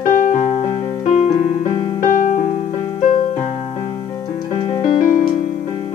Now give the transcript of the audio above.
(no speech)